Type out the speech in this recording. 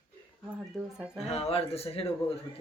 वाढदिवसाचा. हा, वाढदिवसा हेडो बघत होती.